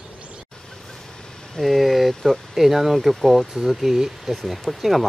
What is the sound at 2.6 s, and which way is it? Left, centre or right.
Speech, centre.